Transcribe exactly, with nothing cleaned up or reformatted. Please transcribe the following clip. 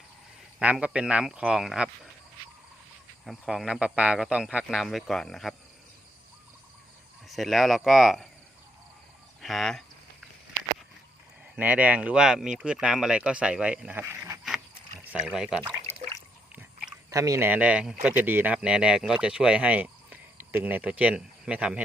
น้ำก็เป็นน้ำคลองนะครับ น้ำคลองน้ำประปาก็ต้องพักน้ำไว้ก่อนนะครับ เสร็จแล้วเราก็ หา แหนแดงหรือว่ามีพืชน้ำอะไรก็ใส่ไว้นะครับ ใส่ไว้ก่อน ถ้ามีแหนแดงก็จะดีนะครับ แหนแดงก็จะช่วยให้ ตึงไนโตรเจน ไม่ทำให้